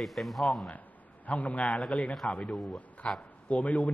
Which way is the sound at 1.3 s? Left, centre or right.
Left.